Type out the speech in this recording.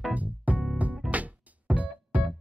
(no speech)